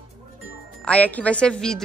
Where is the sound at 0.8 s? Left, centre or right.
Centre.